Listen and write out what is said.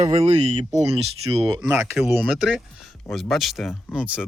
Вели її повністю на кілометри. Ось бачите, ну це.